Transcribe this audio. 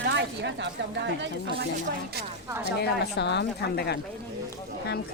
ได้453จำได้ ทั้งหมดเลยนะคะ อันนี้เรามาซ้อมทำไปก่อน ห้าม